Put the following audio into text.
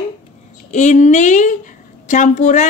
Ini campuran.